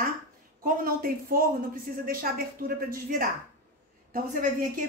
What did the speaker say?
Como não tem forro, não precisa deixar abertura pra desvirar. Então, você vai vir aqui.